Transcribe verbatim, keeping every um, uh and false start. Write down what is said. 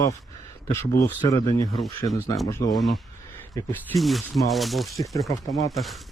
Те, що було всередині груш, я не знаю, можливо, воно якусь цінність мало, бо в всіх трьох автоматах.